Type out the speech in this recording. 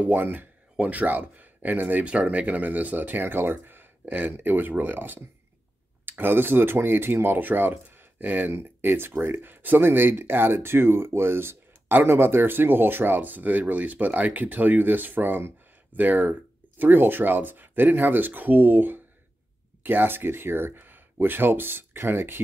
One shroud. And then they started making them in this tan color, and it was really awesome. This is a 2018 model shroud, and it's great. Something they added too was, I don't know about their single hole shrouds that they released, but I could tell you this from their three hole shrouds. They didn't have this cool gasket here, which helps kind of keep